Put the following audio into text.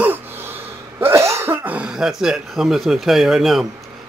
That's it. I'm just going to tell you right now.